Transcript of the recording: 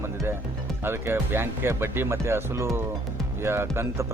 ಬಂದಿದೆ. ಅದಕ್ಕೆ ಬ್ಯಾಂಕ್ಗೆ ಬಡ್ಡಿ ಮತ್ತು ಅಸಲು ಕಂತು.